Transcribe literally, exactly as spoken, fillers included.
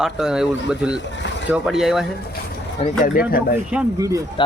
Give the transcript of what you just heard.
આટો એવું બધું ચોપડી આવ્યા છે અને ત્યારે બેઠા બાય.